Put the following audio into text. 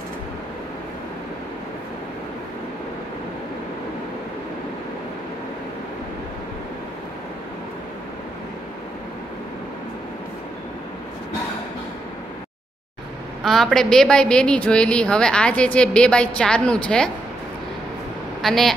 આપણે 2 બાય 2ની જોયેલી, હવે આ જે છે 2 બાય 4નું છે અને.